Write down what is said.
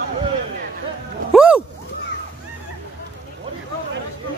Woo!